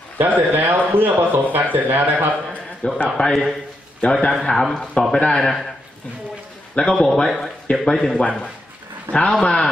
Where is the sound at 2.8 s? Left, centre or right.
Left.